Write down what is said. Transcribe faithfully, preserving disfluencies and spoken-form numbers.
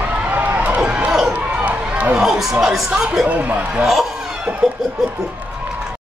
Oh, no. Oh, Oh my God. somebody stop him. Oh my God. Oh.